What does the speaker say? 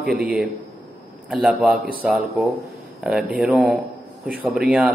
के लिए अल्लाह पाक इस साल को ढेरों खुशखबरियाँ।